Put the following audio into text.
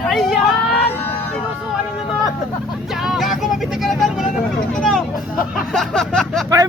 Ayan! Pinusuan na naman! Gago, mabitig ka na dahil wala na mabitig ka na. Ay,